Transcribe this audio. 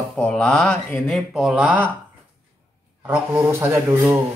Pola ini pola rok lurus saja dulu.